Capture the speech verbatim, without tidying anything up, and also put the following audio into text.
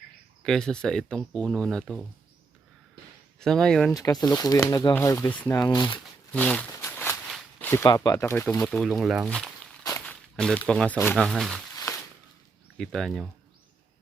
Kaysa sa itong puno na to. Sa ngayon, kasalukuyang nag-harvest ng niyog. Si Papa at ako'y tumutulong lang. Andun pa nga sa unahan. Kita nyo.